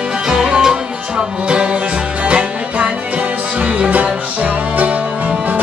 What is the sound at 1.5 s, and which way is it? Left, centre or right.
Music, right.